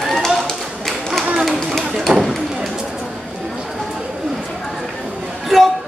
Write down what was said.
Gerak.